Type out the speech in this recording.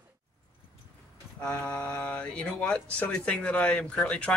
You know what? Silly thing that I am currently trying.